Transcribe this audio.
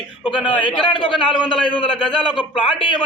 ఒక ఎకరానికి ఒక 400-500 గజాల ఒక ప్లాట్.